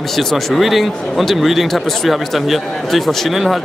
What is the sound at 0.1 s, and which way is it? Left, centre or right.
Speech, centre.